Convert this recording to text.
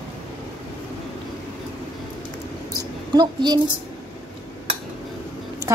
No, ये नहीं।